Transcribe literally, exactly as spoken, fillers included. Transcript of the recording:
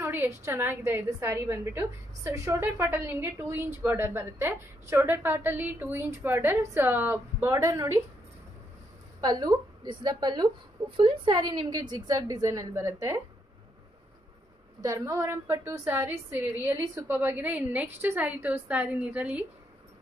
ನೋಡಿ ಎಷ್ಟು ಚೆನ್ನಾಗಿದೆ ಇದು ಸ್ಯಾರಿ ಬಂದ್ಬಿಟ್ಟು. ಶೋಲ್ಡರ್ ಪಾರ್ಟಲ್ಲಿ ನಿಮಗೆ two inch border ಬರುತ್ತೆ. Shoulder ಪಾರ್ಟಲ್ಲಿ two inch border border ನೋಡಿ. ಪಲ್ಲು, this the pallu. Full sari ನಿಮಗೆ ಜಿಗ್ಜಾಗ್ ಡಿಸೈನ್ ಅಲ್ಲಿ ಬರುತ್ತೆ. ಧರ್ಮವರಂ ಪಟ್ಟು ಸ್ಯಾರಿ ರಿಯಲಿ ಸೂಪರ್ ಆಗಿದೆ. ಇನ್ನು ನೆಕ್ಸ್ಟ್ ಸ್ಯಾರಿ ತೋರಿಸ್ತಾ ಇದೀನಿ ಇದರಲ್ಲಿ.